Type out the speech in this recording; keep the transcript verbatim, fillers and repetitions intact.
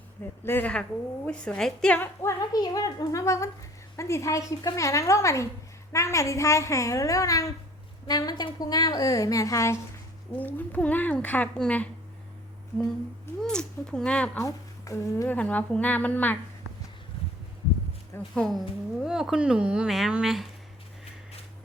เลิศค่ะอุ้ยสวยเตียงว่าแล้วพี่ว่าน้องเบิ่งมันมันสิถ่ายคลิปกับแม่นั่งลงมานี่นั่งแม่สิถ่ายให้เร็วๆนั่ง นั่งมันจังผู้งามเออแม่ถ่ายอู้มันผู้งามคักนะ มึงมันผู้งามเอ้าเออคันว่าผู้งามมันมัก โอ้โห คุณหนูแม่แม่